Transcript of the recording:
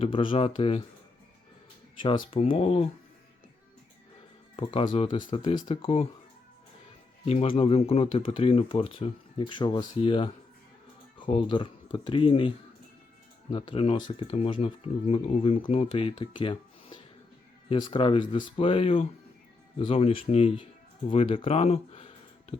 Відображати час помолу, показувати статистику. І можна ввімкнути потрійну порцію. Якщо у вас є холдер потрійний на три носики, то можна увімкнути і таке. Яскравість дисплею, зовнішній вид екрану. Тут.